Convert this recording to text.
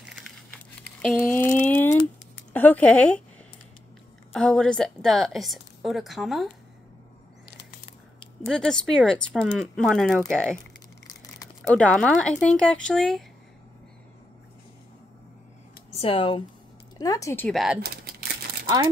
And, okay. Oh, what is it? Is Odakama? The spirits from Mononoke. Odama, I think, actually. So, not too bad. I'm